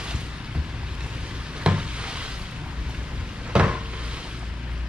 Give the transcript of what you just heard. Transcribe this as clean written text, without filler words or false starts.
(no speech)